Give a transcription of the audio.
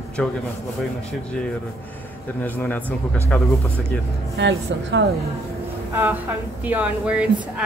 Džiaugiamės labai nuoširdžiai ir nežinau, net sunku kažką daugiau pasakyti. Alison, how are you? I'm beyond words.